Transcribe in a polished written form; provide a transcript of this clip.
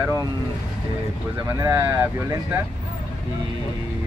Pues de manera violenta y